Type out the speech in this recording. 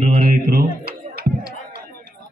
வரவேற்கிறோம்.